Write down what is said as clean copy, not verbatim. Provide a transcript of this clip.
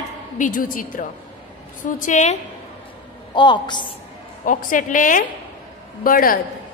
બીજું ચિત્ર શું છે? ઓક્સ. ઓક્સ એટલે બળદ.